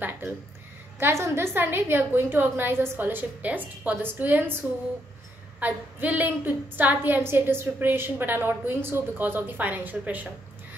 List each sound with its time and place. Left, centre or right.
0.9 s a woman's voice: right
5.6 s a woman's voice: right